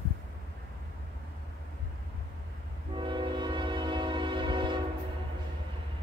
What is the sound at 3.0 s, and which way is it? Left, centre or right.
Music, centre.